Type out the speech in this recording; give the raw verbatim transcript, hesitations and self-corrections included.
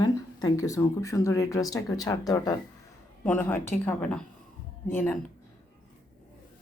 Thank you so much. খুব সুন্দর এই ড্রেসটা, কেউ ছাড় দেওয়াটা মনে হয় ঠিক হবে না, নিয়ে নেন।